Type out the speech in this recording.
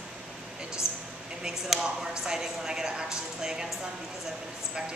It makes it a lot more exciting when I get to actually play against them because I've been a spectator.